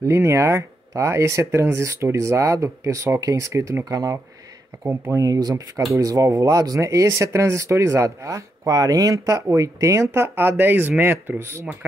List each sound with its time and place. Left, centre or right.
0.0 s speech: right
5.9 s speech: right